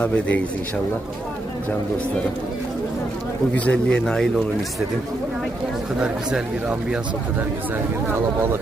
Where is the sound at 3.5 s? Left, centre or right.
Centre.